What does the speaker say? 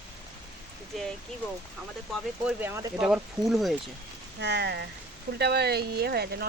যে কি গো আমাদের কবে করবে, আমাদের এটা আবার ফুল হয়েছে। হ্যাঁ, ফুলটা আবার ইয়ে হয়ে আছে।